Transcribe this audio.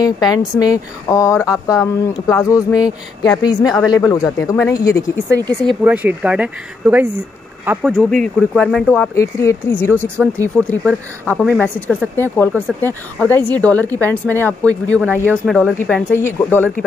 Pants में और आपका प्लाजोज में, कैपरीज में अवेलेबल हो जाते हैं। तो मैंने ये देखिए इस तरीके से ये पूरा शेड कार्ड है। तो गाइज आपको जो भी रिक्वायरमेंट हो आप 8383061343 पर आप हमें मैसेज कर सकते हैं, कॉल कर सकते हैं। और गाइज ये डॉलर की पैंट्स मैंने आपको एक वीडियो बनाई है, उसमें डॉलर की पैंट्स है, ये डॉलर की।